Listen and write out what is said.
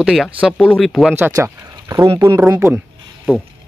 Putih ya, 10 ribuan saja. Rumpun-rumpun. Tuh.